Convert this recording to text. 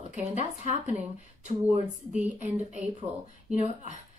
Okay, and that's happening towards the end of April. You know,